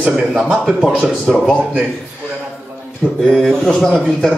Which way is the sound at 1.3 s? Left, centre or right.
Centre.